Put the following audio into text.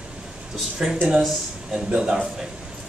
to strengthen us and build our faith.